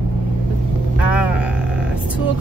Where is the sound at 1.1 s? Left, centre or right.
Centre.